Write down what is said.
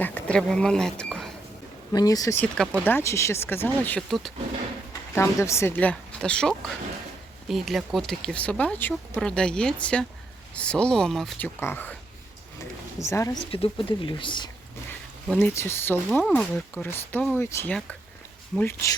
Так, треба монетку. Мені сусідка по дачі ще сказала, що тут, там, де все для пташок і для котиків, собачок, продається солома в тюках. Зараз піду подивлюсь. Вони цю солому використовують як мульчу.